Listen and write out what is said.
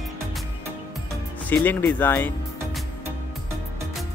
Ceiling design.